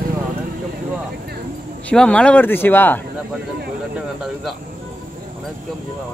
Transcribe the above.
சிவா மழை வருது சிவா. என்ன பண்ணுறது? வேண்டாம், அதுதான். வணக்கம் சிவா.